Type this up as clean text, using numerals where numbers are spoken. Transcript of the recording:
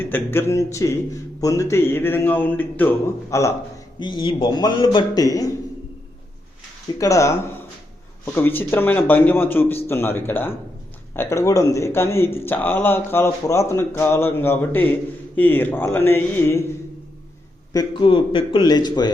దగ్గర నుంచి పొందితే ఏ విధంగా ఉండిద్దో అలా ఈ బొమ్మలను బట్టి ఇక్కడ ఒక విచిత్రమైన భంగిమ చూపిస్తున్నారు. ఇక్కడ ఎక్కడ కూడా ఉంది, కానీ ఇది చాలా కాల పురాతన కాలం కాబట్టి ఈ రాళ్ళు అనేవి పెక్కులు లేచిపోయాయి.